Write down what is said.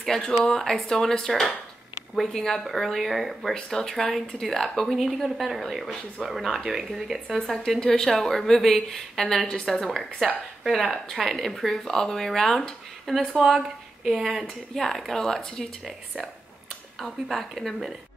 Schedule. I still want to start waking up earlier. We're still trying to do that, but we need to go to bed earlier, which is what we're not doing because we get so sucked into a show or a movie and then it just doesn't work. So we're gonna try and improve all the way around in this vlog, and yeah, I got a lot to do today, so I'll be back in a minute.